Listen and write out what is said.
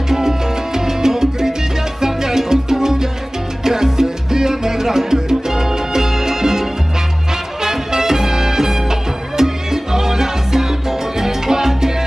No critiques al que construye, que se tiene gran virtud.